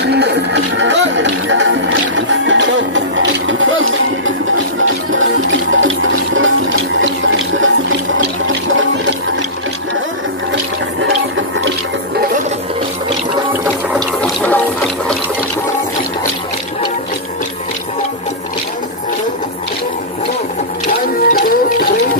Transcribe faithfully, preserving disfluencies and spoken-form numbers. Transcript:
One, two, three.